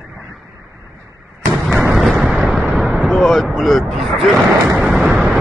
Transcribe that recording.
Ебать, бля, пиздец.